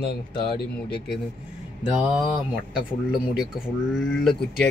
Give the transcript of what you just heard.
താടി മുടിയൊക്കെ ഇതാ മൊട്ട ഫുള്ള് മുടിയൊക്കെ ഫുള്ള് കുറ്റിയാക്കി.